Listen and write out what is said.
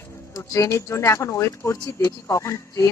তো ট্রেনের জন্য এখন ওয়েট করছি, দেখি কখন ট্রেন।